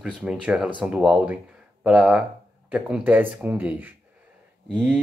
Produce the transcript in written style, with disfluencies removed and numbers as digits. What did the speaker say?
Principalmente a relação do Alden para o que acontece com o Gage. E